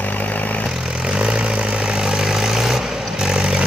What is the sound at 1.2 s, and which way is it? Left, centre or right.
Vehicle, right.